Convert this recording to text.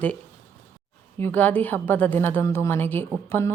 ಯುಗಾದಿ ಹಬ್ಬದ ದಿನದಂದು ಮನೆಗೆ ಉಪ್ಪನ್ನು.